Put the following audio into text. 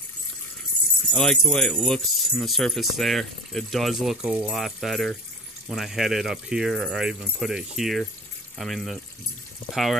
I like the way it looks in the surface there. It does look a lot better when I had it up here, or I even put it here. I mean, the power